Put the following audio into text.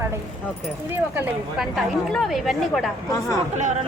Okay. ఇవి ఒకళ్ళవి పంట ఇంట్లో ఇవన్నీ కూడా.